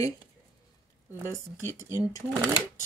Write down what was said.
Let's get into it.